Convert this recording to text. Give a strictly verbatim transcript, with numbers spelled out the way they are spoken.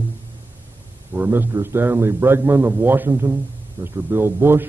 Were Mister Stanley Bregman of Washington, Mister Bill Bush.